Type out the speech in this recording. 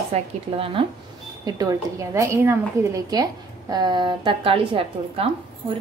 ആക്കിയിട്ടുള്ളതാണ് ഇട്ട് കൊടുത്തിരിക്കുന്നത്. ഇനി നമുക്കിതിലേക്ക് തക്കാളി ചേർത്ത് കൊടുക്കാം. ഒരു